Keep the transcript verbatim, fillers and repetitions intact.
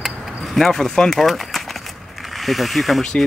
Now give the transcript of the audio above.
Now for the fun part. Take our cucumber seeds.